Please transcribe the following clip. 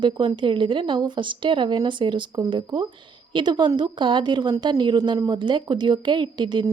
ಬೇಕು ಅಂತ ಹೇಳಿದರೆ ನಾವು ಫಸ್ಟೇ ರವೆನ ಸೇರಿಸ್ಕೊಬೇಕು. ಇದು ಬಂದು ಕಾದಿರುವಂಥ ನೀರು, ನಾನು ಮೊದಲೇ ಕುದಿಯೋಕ್ಕೆ ಇಟ್ಟಿದ್ದೀನಿ.